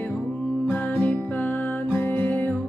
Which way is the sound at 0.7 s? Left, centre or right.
Centre.